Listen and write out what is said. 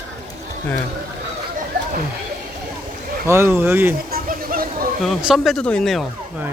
예. 아유, 여기 썬베드도 있네요.